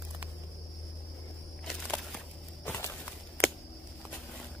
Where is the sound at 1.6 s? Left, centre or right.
Centre.